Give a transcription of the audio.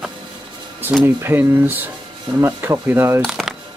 Some new pins. I might copy those.